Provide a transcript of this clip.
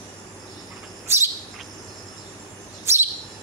(no speech)